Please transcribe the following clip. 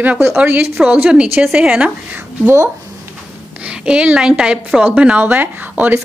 मैं आपको, और ये फ्रॉक जो नीचे से है ना वो A line type frock बना हुआ है और इस।